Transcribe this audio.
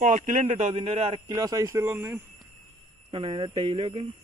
കുളത്തിലുണ്ട് കേട്ടോ. ഇതിന്റെ ഒരു 1/2 കിലോ സൈസുള്ളൊന്ന്. അതിന്റെ ടൈലൊക്കെ.